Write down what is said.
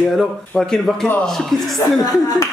ديالو، ولكن باقي شو كيتكسل.